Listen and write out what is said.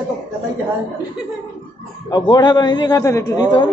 और गोड़ ह तो नहीं दिखत हे रे टूरी तो।